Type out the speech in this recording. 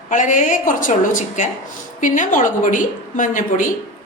വളരെ കുറച്ചുള്ളൂ ചിക്കൻ. പിന്നെ മുളക് പൊടി, മഞ്ഞൾപ്പൊടി.